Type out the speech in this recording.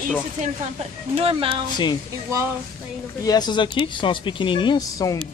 Isso tem tampa normal. Sim. Igual aí no E essas aqui, que são as pequenininhas, são